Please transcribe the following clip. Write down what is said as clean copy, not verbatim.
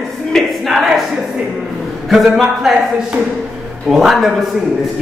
Dismissed. Now that's just it. Cause in my class and shit, well, I never seen this.